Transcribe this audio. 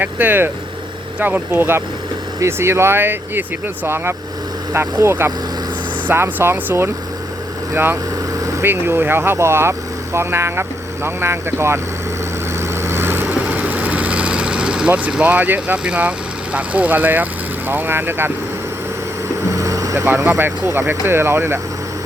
แทรกเตอร์ เจ้าคนปูกับ PC 120รุ่น2ครับ ตักคู่กับ 320 พี่น้อง วิ่งอยู่แถวข้าวบอครับกองนางครับน้องนางแต่ก่อน รถ10ล้อเยอะครับพี่น้องตักคู่กันเลยครับเหมางานด้วยกัน แต่ก่อนก็ไปคู่กับแทรกเตอร์เรานี่แหละ